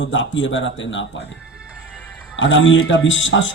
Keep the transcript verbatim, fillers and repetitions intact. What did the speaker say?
দাপিয়ে বেড়াতে না পারে। আর আমি এটা বিশ্বাস।